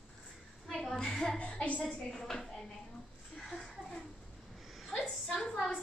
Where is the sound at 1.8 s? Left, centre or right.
Centre.